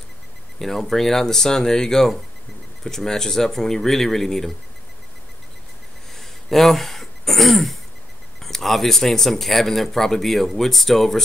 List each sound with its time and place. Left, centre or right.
0.6 s speech: centre
6.1 s throat clearing: centre
8.4 s speech: centre